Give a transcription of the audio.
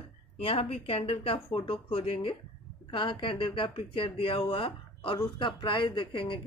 यहाँ भी कैंडल का फोटो खोजेंगे, कहाँ कैंडल का पिक्चर दिया हुआ और उसका प्राइस देखेंगे।